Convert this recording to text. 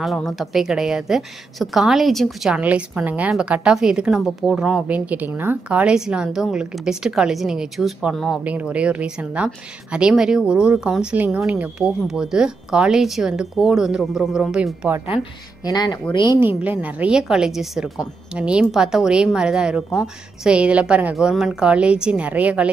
ஒன்றும் தப்பே கிடையாது. ஸோ காலேஜும் கொஞ்சம் அனலைஸ் பண்ணுங்கள். நம்ம கட் ஆஃப் எதுக்கு நம்ம போடுறோம் அப்படின்னு கேட்டிங்கன்னா, காலேஜில் வந்து உங்களுக்கு பெஸ்ட்டு காலேஜ் நீங்கள் சூஸ் பண்ணணும் அப்படிங்கிற ஒரே ஒரு ரீசன் தான். அதே மாதிரி ஒரு ஒரு கவுன்சிலிங்கும் நீங்கள் போகும்போது காலேஜ் வந்து கோடு வந்து ரொம்ப ரொம்ப ரொம்ப இம்பார்ட்டன்ட். ஏன்னா ஒரே நேமில் நிறைய காலேஜஸ் இருக்கும். நேம் பார்த்தா ஒரே மாதிரி தான் இருக்கும். ஸோ இதில் பாருங்கள், கவர்மெண்ட் காலேஜ் நிறைய காலேஜ்.